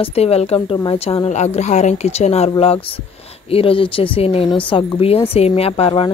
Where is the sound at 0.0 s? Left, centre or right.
Left.